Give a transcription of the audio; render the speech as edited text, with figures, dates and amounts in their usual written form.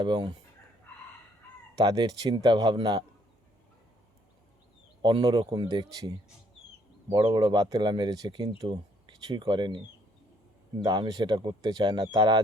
এবং তাদের চিন্তা ভাবনা অন্যরকম দেখছি। বড় বড় বাতেলা মেরেছে কিন্তু কিছুই করেনি। কিন্তু আমি সেটা করতে চাই না। তারা।